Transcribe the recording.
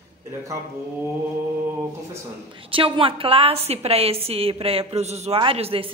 Ele acabou confessando. Tinha alguma classe para os usuários desse